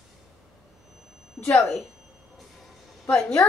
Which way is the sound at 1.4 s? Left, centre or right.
Left.